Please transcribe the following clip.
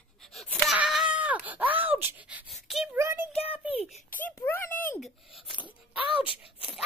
Ah! Ouch! Keep running, Gabby! Keep running! Ouch!